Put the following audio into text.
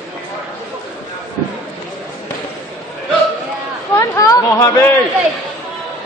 Come on, Harvey!